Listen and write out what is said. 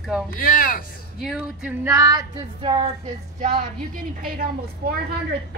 Yes. You do not deserve this job. You're getting paid almost 400.